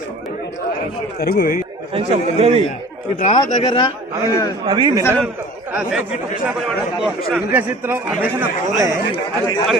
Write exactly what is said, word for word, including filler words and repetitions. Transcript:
కొంచెం రవి. ఇటు రా దగ్గర. రవి, మెల్లగా. ఇంకా చిత్రం.